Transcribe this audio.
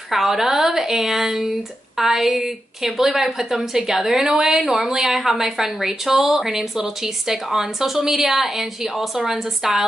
Proud of, and I can't believe I put them together in a way. Normally I have my friend Rachel, her name's Little Cheesestick on social media, and she also runs a style